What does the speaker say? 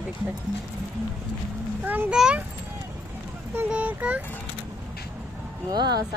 दिखता है। वो।